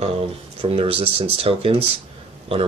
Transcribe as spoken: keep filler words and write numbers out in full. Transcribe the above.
um, from the resistance tokens on a